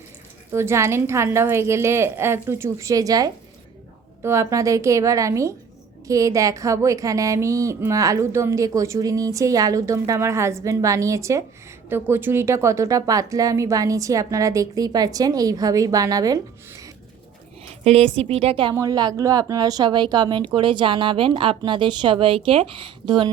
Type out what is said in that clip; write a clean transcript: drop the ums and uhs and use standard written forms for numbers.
তো জানেন ঠান্ডা হয়ে গেলে একটু চুপসে যায়। তো আপনাদেরকে এবার আমি খেয়ে দেখাবো। এখানে আমি আলুর দম দিয়ে কচুরি নিয়েছি। এই আলুর দমটা আমার হাজব্যান্ড বানিয়েছে। তো কচুরিটা কতটা পাতলা আমি বানিয়েছি আপনারা দেখতেই পাচ্ছেন, এইভাবেই বানাবেন। রেসিপিটা কেমন লাগলো আপনারা সবাই কমেন্ট করে জানাবেন। আপনাদের সবাইকে ধন্যবাদ।